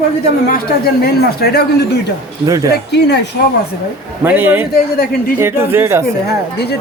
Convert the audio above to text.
যদি আপনি মাস্টার যান, মেইন মাস্টার, এটাও কিন্তু দুইটা। দুইটা। এটা কি নাই, সব আছে ভাই। মানে এরপর যদি এই যে দেখেন digital A to Z আছে। হ্যাঁ, ডিজিটাল।